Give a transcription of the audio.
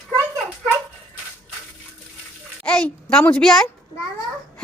এই গা মুছবি আয়।